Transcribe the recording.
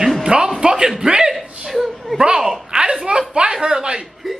You dumb fucking bitch! Bro, I just want to fight her. Like,